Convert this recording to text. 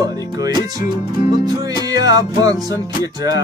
गरेकै छु थुइया भन्छन् केटा।